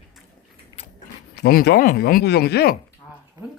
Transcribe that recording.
영정? 영구정지? 아, 그러니까.